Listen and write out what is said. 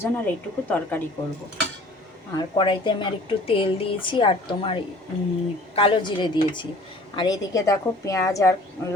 আর এইটুকু তরকারি করব। আর কড়াইতে আমি আর একটু তেল দিয়েছি আর তোমার কালো জিরে দিয়েছি। আর এদিকে দেখো পেঁয়াজ আর